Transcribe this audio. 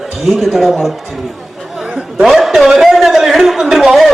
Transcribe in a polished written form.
ಹೇಗೆ ತಡ ಮಾಡುತ್ತೀವಿ? ದೊಡ್ಡ ಅರಣ್ಯದಲ್ಲಿ ಹಿಡಿದು ತಂದಿರುವ.